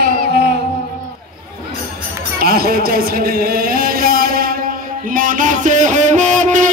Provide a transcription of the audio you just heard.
आहो जैसने यार मना से हो।